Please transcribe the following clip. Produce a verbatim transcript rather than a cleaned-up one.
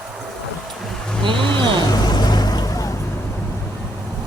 Mm.